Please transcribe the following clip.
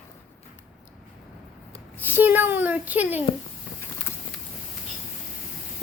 시나모롤 킬링.